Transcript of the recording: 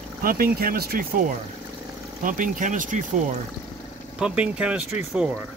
Pumping chemistry 4. Pumping chemistry 4. Pumping chemistry 4.